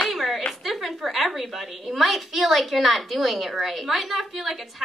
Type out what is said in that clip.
It's different for everybody. You might feel like you're not doing it right. You might not feel like it's